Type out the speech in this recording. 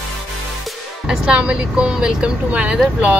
अस्सलाम वालेकुम, welcome to my another vlog.